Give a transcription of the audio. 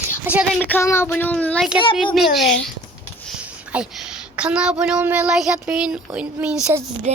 Aşağıdan bir kanala abone olmayı, like atmayı unutmayın. Hayır. Kanala abone olmayı, like atmayı unutmayın. Siz de.